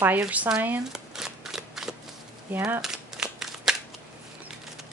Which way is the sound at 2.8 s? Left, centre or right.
Centre.